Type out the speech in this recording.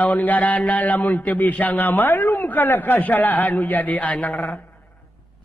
Naon ngaranna lamun teu bisa ngamalum kana kasalahan nu jadi anak.